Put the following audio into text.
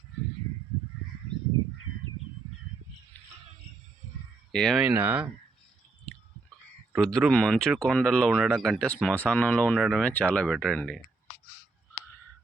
ఏమైనా రుద్రుడు మంచు కొండల్లో ఉండడం కంటే శ్మశానంలో ఉండడమే చాలా బెటర్ అండి.